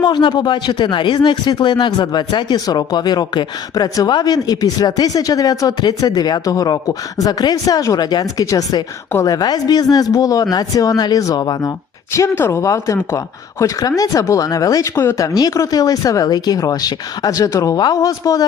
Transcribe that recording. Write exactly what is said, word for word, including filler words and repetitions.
Можна побачити на різних світлинах за двадцяті-сорокові роки. Працював він і після тисяча дев'ятсот тридцять дев'ятого року. Закрився аж у радянські часи, коли весь бізнес було націоналізовано. Чим торгував Тимко? Хоч крамниця була невеличкою, та в ній крутилися великі гроші, адже торгував господар.